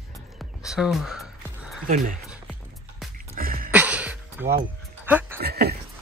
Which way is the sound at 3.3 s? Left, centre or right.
Right.